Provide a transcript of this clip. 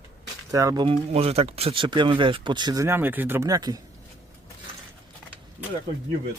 Ty albo może tak przetrzepiemy, wiesz, pod siedzeniami jakieś drobniaki. No jakąś gniówę.